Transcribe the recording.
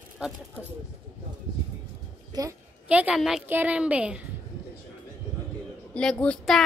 Otra cosa. ¿Qué canal quieren ver? ¿Les gusta?